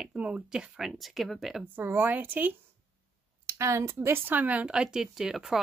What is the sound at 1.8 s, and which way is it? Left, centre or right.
Speech, right.